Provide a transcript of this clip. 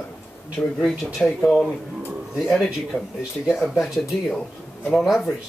To agree to take on the energy companies to get a better deal. And on average,